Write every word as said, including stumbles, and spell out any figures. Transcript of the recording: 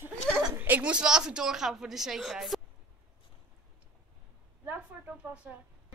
Ik moest wel even doorgaan voor de zekerheid. Bedankt voor het oppassen.